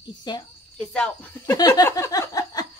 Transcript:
Itself. Itself.